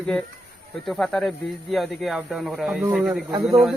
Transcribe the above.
হয়তো ফাতারে বীজ দিয়ে ওদিকে আপ ডাউন করা হয়, এই সাইডে।